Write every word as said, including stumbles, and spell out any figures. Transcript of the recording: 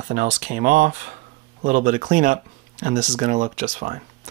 Nothing else came off. A little bit of cleanup, and this is gonna look just fine.